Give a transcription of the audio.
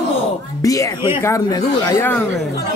Viejo y carne dura ya, hombre.